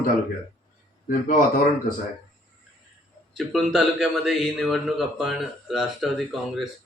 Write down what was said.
तालुक्यात नेमकं वातावरण कसं आहे? चिपळूण तालुक्यामध्ये ही निवडणूक आपण राष्ट्रवादी काँग्रेस.